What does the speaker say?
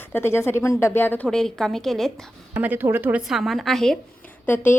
तर त्याच्यासाठी पण डबे आता थोडे रिकामे केलेत. त्यामध्ये थोडं थोडं सामान आहे, तर ते.